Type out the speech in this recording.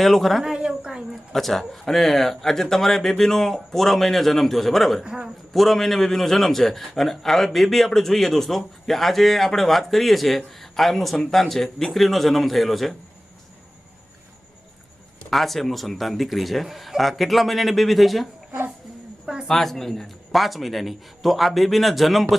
થયેલું ખરા? ના, એવું કાંઈ નથી. અચ્છા, અને આજે તમારે બેબીનો પૂરા મહિને જન્મ થયો છે, બરાબર? હા. પૂરા મહિને બેબીનો જન્મ છે. અને હવે બેબી આપણે જોઈએ દોસ્તો કે આજે આપણે વાત કરીએ છીએ, આ એમનું સંતાન છે, દીકરીનો જન્મ થયેલો છે. આ છે એમનું સંતાન, દીકરી છે. આ કેટલા મહિનાની બેબી થઈ છે? 5 મહિનાની. 5 મહિનાની. તો આ બેબીના જન્મ પછી.